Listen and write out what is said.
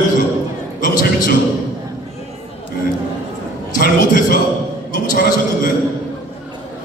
너무 재밌죠? 네. 잘 못해서 너무 잘하셨는데.